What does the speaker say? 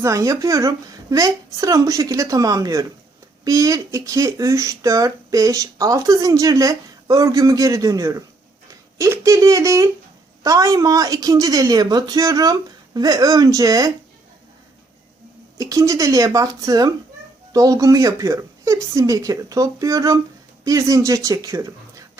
Yapıyorum ve sıramı bu şekilde tamamlıyorum. 1, 2, 3, 4, 5, 6 zincirle örgümü geri dönüyorum. İlk deliğe değil, daima ikinci deliğe batıyorum ve önce ikinci deliğe battığım dolgumu yapıyorum. Hepsini bir kere topluyorum. Bir zincir çekiyorum.